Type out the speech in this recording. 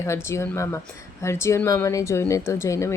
હરજીવન મામા. હરજીવન મામાને જોઈને તો જૈનમ.